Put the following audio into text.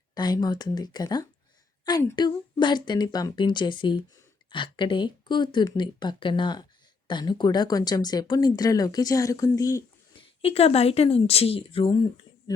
Time అవుతుంది కదా అంటూ భర్తని పంపించేసి అక్కడే కూతుర్ని పక్కన తను కూడా కొంచెం సేపు నిద్రలోకి జారుకుంది. ఇక బయట నుంచి రూమ్.